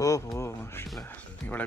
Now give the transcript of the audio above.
ओहो, माशाल्लाह, एउटा।